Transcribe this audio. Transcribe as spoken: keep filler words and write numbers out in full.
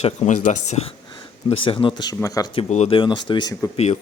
Ще комусь вдасться досягнути, щоб на карті було дев'яносто вісім копійок.